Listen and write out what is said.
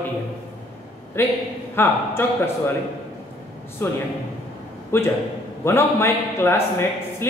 Dear. Right? હા, ચોક્કસ વાલી. Sonia. Pooja, one of my classmate.